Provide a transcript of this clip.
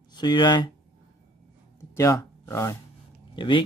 Suy ra. Được chưa? Rồi, cho viết.